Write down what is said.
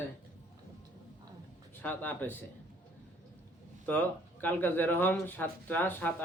7 8 হয়েছে। তো কালকে যেরকম 7টা 7।